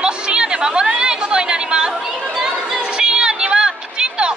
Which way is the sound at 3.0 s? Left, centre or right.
Right.